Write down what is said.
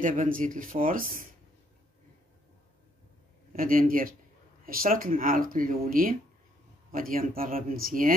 دابا نزيد ال force، غادي ندير 10 المعالق الأولين، غادي نضرب مزيان.